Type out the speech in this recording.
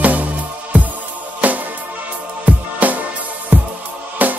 (no speech)